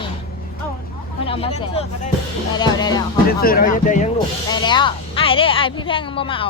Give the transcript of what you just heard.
มันเอามาแจกได้แล้วได้แล้ว เซ็นเซอร์เราได้ยังลูก ได้แล้วไอ้ายได้ไอ้ายพี่แพงยังบ่มาเอา